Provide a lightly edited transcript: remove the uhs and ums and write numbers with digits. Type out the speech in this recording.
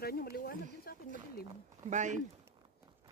Nyo, maliwanag yun sa akin, madilim. Bye.